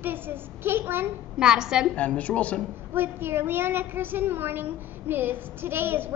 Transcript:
This is Caitlin Madison and Mr. Wilson with your Leo Nickerson Morning News. Today is